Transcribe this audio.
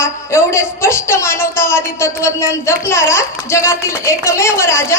एवढे स्पष्ट मानवतावादी तत्वज्ञान जपणारा जगातील एकमेव राजा.